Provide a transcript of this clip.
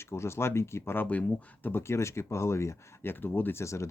Уже слабенький, пора бы ему табакерочкой по голове, як доводиться серед.